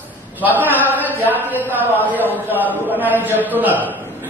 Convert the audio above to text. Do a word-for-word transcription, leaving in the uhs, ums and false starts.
స్వతహాగా జాతీయతావాది అవుతారు అని ఆయన చెప్తున్నారు.